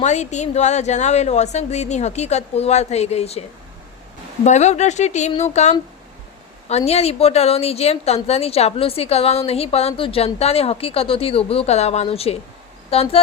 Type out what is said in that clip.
અમારી ટીમ દ્વારા જણાવેલ ઓરસંગ બ્રિજની હકીકત પુરવાર થઈ ગઈ છે. વૈભવ દ્રષ્ટિ ટીમનું કામ અન્ય રિપોર્ટરોની જેમ તંત્રની ચાપલુસી કરવાનું નહીં, પરંતુ જનતાને હકીકતોથી રૂબરૂ કરાવવાનું છે. તંત્ર.